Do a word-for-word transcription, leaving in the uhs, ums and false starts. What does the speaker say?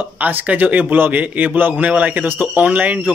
आज का जो ये ब्लॉग है, ये ब्लॉग होने वाला है कि दोस्तों ऑनलाइन जो।